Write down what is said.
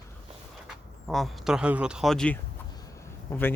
O, trochę już odchodzi. Mówię,